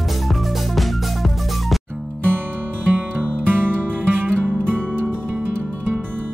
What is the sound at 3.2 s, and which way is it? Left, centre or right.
Music, right.